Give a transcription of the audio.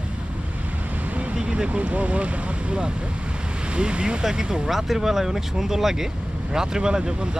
এইদিকে দেখুন বড় বড় গাছগুলো আছে। এই ভিউটা কিন্তু রাতের বেলায় অনেক সুন্দর লাগে। রাতের বেলায় যখন।